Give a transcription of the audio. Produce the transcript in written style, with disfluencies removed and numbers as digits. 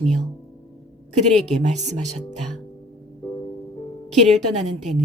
그들에게 말씀하셨다. 길을 떠나는 때는